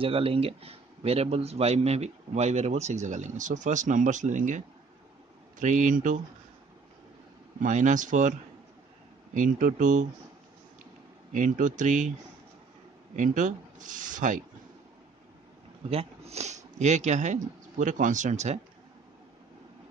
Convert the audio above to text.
जगह लेंगे, variables y में भी y variables एक जगह लेंगे। So first numbers लेंगे, 3 into -4 into 2 into 3 into 5। Okay, ये क्या है, पूरे कॉन्स्टेंट्स है।